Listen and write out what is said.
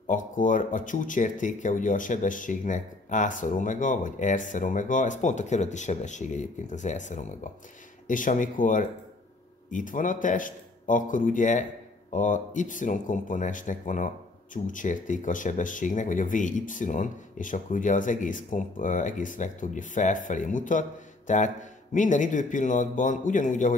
Akkor a csúcsértéke ugye a sebességnek A-szor omega, vagy R-szer omega, ez pont a kerületi sebesség egyébként az R-szer omega. És amikor itt van a test, akkor ugye a Y komponensnek van a csúcsértéke a sebességnek, vagy a VY, és akkor ugye az egész vektor ugye felfelé mutat, tehát minden időpillanatban ugyanúgy, ahogy